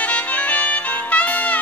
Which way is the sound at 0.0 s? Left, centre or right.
Left.